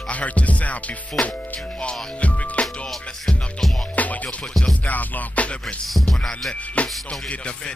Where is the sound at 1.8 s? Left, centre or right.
Left.